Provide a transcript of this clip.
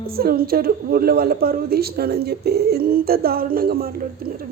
అసలు ఉంచరు. ఊర్లో వాళ్ళ పరువు తీసినానని చెప్పి ఎంత దారుణంగా మాట్లాడుతున్నారు.